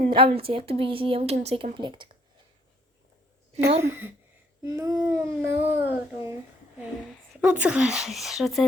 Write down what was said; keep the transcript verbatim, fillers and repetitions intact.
Нравится, як тобі, якщо я викину цей комплектик? Норм? Ну, норм. Ну, соглашусь, що це.